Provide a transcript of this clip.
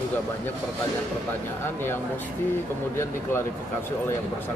Juga banyak pertanyaan-pertanyaan yang mesti kemudian diklarifikasi oleh yang bersangkutan.